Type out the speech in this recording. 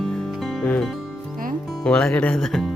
ಒಳಗಡೆ ಅದ.